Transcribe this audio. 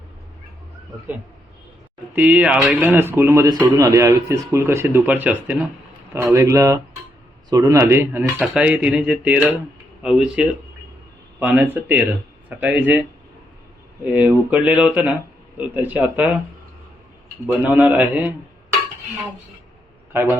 Okay. ती आवेगला ना स्कूलमध्ये सोडून आली. आवेगची स्कूल कशी दुपारची असते ना, तर आवेगला सोडून आली आणि सकाळी तिने जे तेरं अळूचे पाण्याचं तेरं सकाळी जे उकडलेलं होतं ना, तर त्याचे आता बनवणार आहे. भाजी. काय बनवणार?